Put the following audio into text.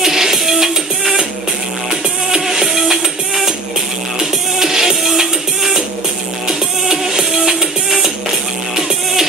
(no speech)